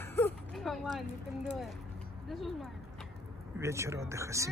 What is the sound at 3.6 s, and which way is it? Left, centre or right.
Speech, centre.